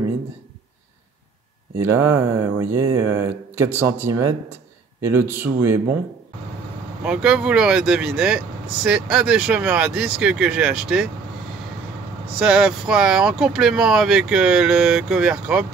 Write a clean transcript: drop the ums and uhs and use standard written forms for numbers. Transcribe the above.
Humide. Et là, vous voyez, 4 cm et le dessous est bon. Bon, comme vous l'aurez deviné, c'est un déchaumeur à disque que j'ai acheté. Ça fera en complément avec le cover crop.